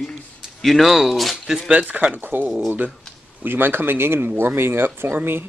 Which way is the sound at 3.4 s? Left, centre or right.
Right.